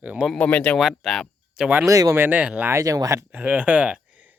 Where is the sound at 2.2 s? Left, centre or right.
Right.